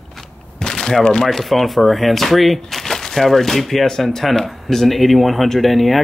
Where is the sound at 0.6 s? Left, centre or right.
Centre.